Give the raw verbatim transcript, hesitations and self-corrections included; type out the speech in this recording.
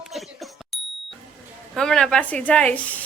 હમણાં પાછી જઈશ.